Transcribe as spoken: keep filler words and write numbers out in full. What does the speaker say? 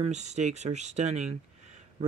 Mistakes are stunning.